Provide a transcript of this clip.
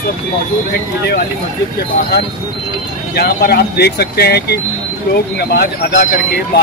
इस वक्त मौजूद है किले वाली मस्जिद के बाहर, जहां पर आप देख सकते हैं कि लोग नमाज अदा करके।